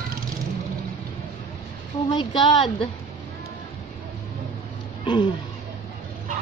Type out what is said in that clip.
Oh my God.